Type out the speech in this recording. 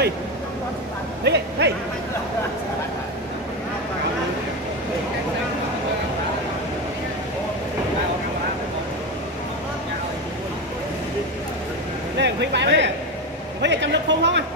ហេហេ នេះភីបែបនេះភីចាំលើកធំហ្នឹង។